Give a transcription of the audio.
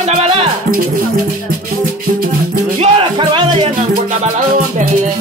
Dabala. Yora karwala ya nan ko dabala lo belle.